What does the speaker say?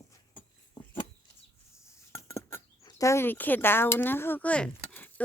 더 이렇게 나오는 흙을.